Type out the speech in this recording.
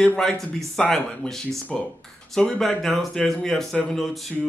Get right to be silent when she spoke. So we're back downstairs and we have 702.